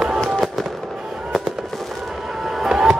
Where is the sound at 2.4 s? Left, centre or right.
Centre.